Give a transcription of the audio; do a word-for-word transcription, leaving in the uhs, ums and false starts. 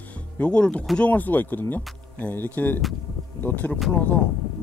요거를 또 고정할 수가 있거든요. 예, 이렇게 너트를 풀어서.